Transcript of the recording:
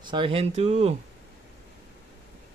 Sarhen 2.